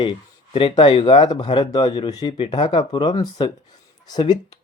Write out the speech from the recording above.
त्रेतायुगात Bharadwaj Rishi पिठाकापुरम Savita.